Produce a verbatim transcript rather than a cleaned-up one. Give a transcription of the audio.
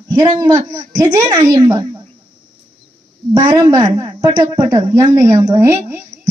हेरङमा थेजेन आहिम्बा बारम्बार पटक पटक याङने याङदो है।